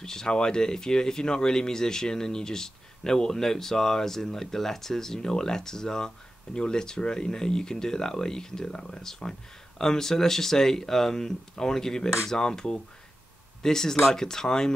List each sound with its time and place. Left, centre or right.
0.0 s speech: centre